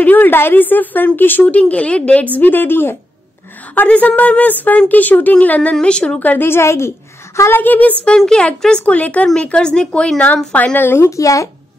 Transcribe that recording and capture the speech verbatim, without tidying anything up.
Schedule diary से film की shooting के लिए डेट्स भी दे दी हैं और दिसंबर में इस फिल्म की शूटिंग लंदन में शुरू कर दी जाएगी। हालांकि अभी इस फिल्म की एक्ट्रेस को लेकर मेकर्स ने कोई नाम फाइनल नहीं किया है।